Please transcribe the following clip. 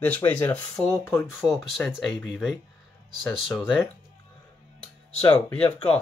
This weighs in at 4.4% ABV, says so there. So we have got